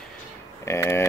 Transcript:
And